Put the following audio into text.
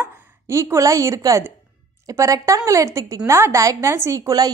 ஈக்குவலாக இருக்காது. இப்போ ரெக்டாங்கிள் எடுத்துக்கிட்டிங்கன்னா டயக்னல்ஸ் ஈக்குவலாக.